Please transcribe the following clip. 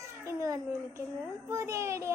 ഇന്ന് വന്നിരിക്കുന്നത് പുതിയ വീഡിയോ.